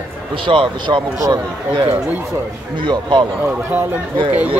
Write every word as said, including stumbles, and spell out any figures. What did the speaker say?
Rashad, Rashad McCrory. Okay, yeah. Where you from? New York, Harlem. Oh, Harlem? Okay, Yeah, yeah.